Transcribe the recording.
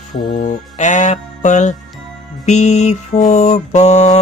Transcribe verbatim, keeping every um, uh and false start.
For apple, B for ball.